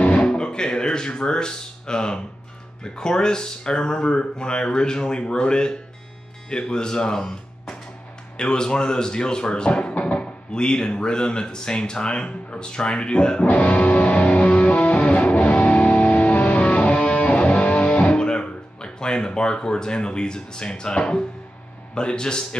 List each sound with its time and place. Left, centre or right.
0.0 s speech: left
13.5 s music: left
21.9 s speech: left